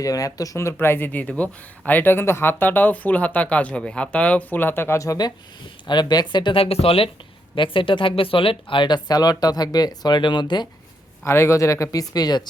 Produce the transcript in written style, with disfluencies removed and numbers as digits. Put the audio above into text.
যাবেন, এত সুন্দর প্রাইজে দিয়ে দেবো। আর এটা কিন্তু হাতাটাও ফুল হাতা কাজ হবে, হাতাও ফুল হাতা কাজ হবে। আর ব্যাক সাইডটা থাকবে সলিড, ব্যাক সাইডটা থাকবে সলিড। আর এটা সালোয়ারটাও থাকবে সলিডের মধ্যে, 2.5 গজের একটা পিস পেয়ে যাচ্ছে।